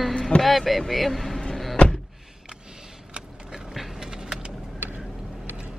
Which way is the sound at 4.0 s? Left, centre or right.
Right.